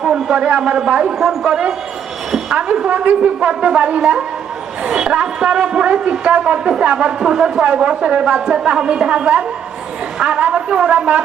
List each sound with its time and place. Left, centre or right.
0.0 s a man's voice: centre
1.2 s a man's voice: centre
1.5 s a woman's voice: centre